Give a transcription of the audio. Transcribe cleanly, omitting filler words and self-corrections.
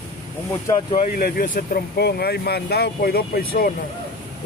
Un muchacho ahí le dio ese trompón ahí, mandado por dos personas.